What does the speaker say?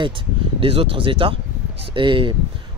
Des autres États. Et